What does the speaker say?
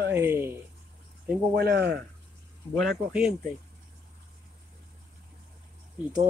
Tengo buena corriente y todo.